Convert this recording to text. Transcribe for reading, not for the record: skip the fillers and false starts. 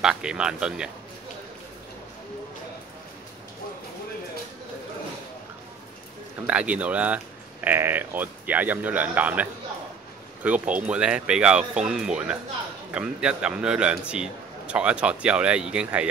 百幾萬噸嘅。咁大家見到啦，我而家飲咗兩啖呢，佢個泡沫呢比較豐滿啊。咁一飲咗兩次，啜一啜之後呢，已經係。